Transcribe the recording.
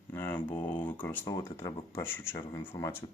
Бо використовувати треба в першу чергу інформацію.